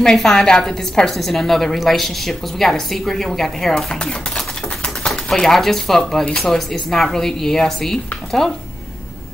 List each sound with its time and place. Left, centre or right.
0.0 s a woman's voice: centre